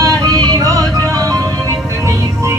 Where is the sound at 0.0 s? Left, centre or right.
Right.